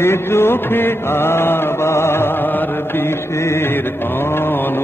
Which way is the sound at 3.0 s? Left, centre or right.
Left.